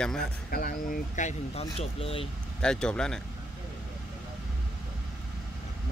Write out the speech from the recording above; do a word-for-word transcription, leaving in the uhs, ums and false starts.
ยมฮะ กำลังใกล้ถึงตอนจบเลย ใกล้จบแล้วเนี่ย